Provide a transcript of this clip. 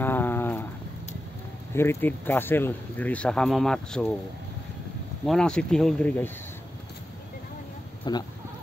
Heritage Castle diri sa Hamamatsu. Mo nang City Hall diri, guys. Ana.